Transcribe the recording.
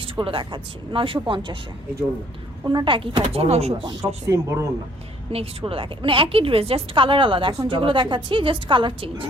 গুলো দেখাচ্ছি 950-এ। এই যে ওড়না। ওড়নাটা একই থাকছে। নয়শো বড় ওড়না, সব পঞ্চাশে। সেম বড় ওড়না। নেক্সট গুলো দেখে, মানে একই dress, just colour আলাদা। এখন যেগুলো দেখাচ্ছি just colour change.